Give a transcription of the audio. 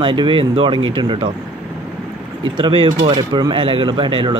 നന്നായിട്ട് വെന്ത് തുടങ്ങിയിട്ടുണ്ട് കേട്ടോ. ഇത്ര വേവ് പോരെപ്പോഴും ഇലകൾ ഇടയിലുള്ളത്.